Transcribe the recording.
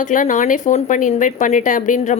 நானே ஃபோன் பண்ணி இன்வைட் பண்ணிட்டேன் அப்படின்ற.